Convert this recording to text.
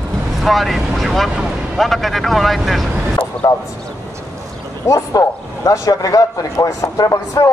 Stvari u životu, onda kad je bilo najteže. Poslodavci. Uz to, naši agregatori koji su trebali sve